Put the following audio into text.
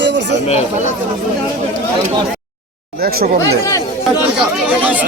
100 কম দেয়।